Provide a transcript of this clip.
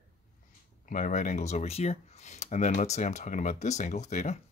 My right angle's over here. And then let's say I'm talking about this angle, theta.